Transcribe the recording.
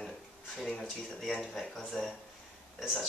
Feeling your teeth at the end of it, because there's such